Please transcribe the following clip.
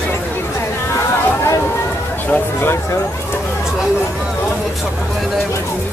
Zou ik?